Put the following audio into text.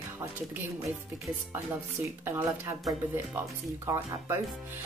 Hard to begin with because I love soup and I love to have bread with it, but obviously you can't have both.